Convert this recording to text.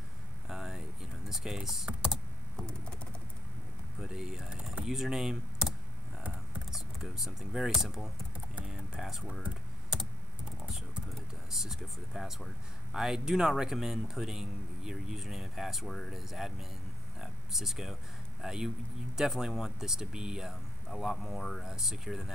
In this case, we'll put a username. Let's go something very simple, and password. We'll also put Cisco for the password. I do not recommend putting your username and password as admin Cisco. You definitely want this to be a lot more secure than that.